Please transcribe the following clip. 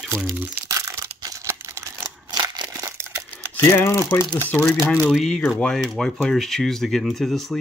Twins. So yeah, I don't know quite the story behind the league or why players choose to get into this league.